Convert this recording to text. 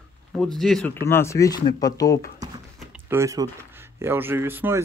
Вот здесь вот у нас вечный потоп. То есть вот я уже весной